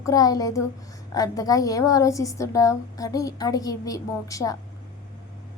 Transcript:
రాయలేదు? అంతగా ఏం ఆలోచిస్తున్నావు అని అడిగింది మోక్ష.